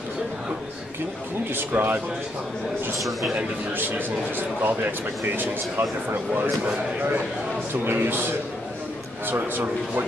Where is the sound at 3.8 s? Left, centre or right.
Right.